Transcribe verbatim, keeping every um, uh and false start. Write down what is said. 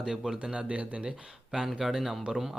അതേപോലെ തന്നെ അദ്ദേഹത്തിന്റെ പാൻ കാർഡ് നമ്പറും.